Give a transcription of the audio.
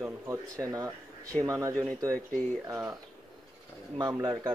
হচ্ছে না সীমানাজনিত একটি মামলার কারণে।